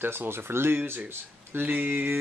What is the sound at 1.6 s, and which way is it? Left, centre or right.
Mantra, right.